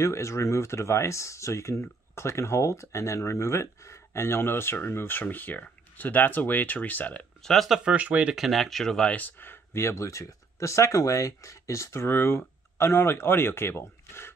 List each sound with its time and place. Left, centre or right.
0.0 s speech: left
7.4 s speech: centre
7.8 s speech: centre
8.4 s speech: centre
9.1 s speech: left